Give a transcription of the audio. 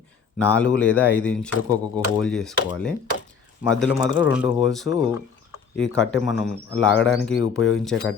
4 లేదా 5 ఇంచులకు ఒక్కొక్క హోల్ చేసుకోవాలి. మధ్యలో మాత్రం 2 హోల్స్ ఈ కట్టె మనం లాగడానికి ఉపయోగించే కట్టె.